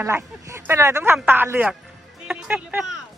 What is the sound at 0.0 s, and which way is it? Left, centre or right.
Speech, centre.